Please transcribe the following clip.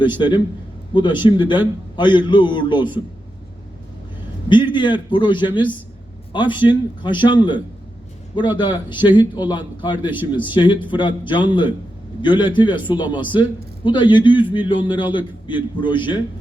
Kardeşlerim, bu da şimdiden hayırlı uğurlu olsun. Bir diğer projemiz Afşin Kaşanlı. Burada şehit olan kardeşimiz Şehit Fırat Canlı göleti ve sulaması. Bu da 700 milyon liralık bir proje.